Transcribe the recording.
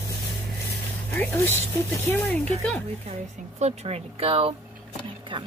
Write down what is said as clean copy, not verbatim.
All right, let's just flip the camera and get going. We've got everything flipped, ready to go. I've got